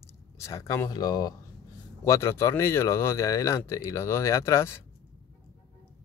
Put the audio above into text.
Sacamos los cuatro tornillos, los dos de adelante y los dos de atrás.